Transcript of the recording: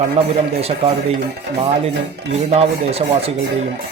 Kannapuram ദേശക്കാരുടെയും 4-ന് Irinavu ദേശവാസികളുടെയും